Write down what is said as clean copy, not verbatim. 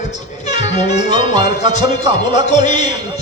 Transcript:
মঙ্গল মায়ের কাছে আমি কামনা করি।